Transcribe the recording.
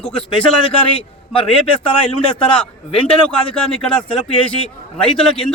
ఒక స్పెషల్ అధికారి మరి రేపేస్తారా ఎల్లుండేస్తారా, వెంటనే ఒక అధికారిని ఇక్కడ సెలెక్ట్ చేసి రైతులకు ఎందుకు.